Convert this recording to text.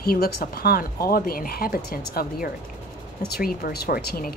He looks upon all the inhabitants of the earth. Let's read verse 14 again.